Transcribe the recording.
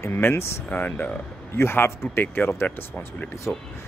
immense and you have to take care of that responsibility. So.